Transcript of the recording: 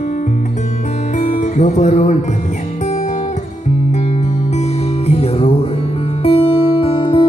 Но пароль бы мне или роль.